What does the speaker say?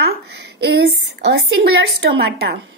is a singular stomata.